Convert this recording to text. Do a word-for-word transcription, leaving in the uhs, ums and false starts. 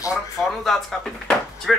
Formal, formal dance capítulo. De verdade.